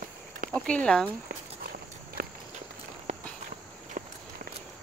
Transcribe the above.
Okay lang.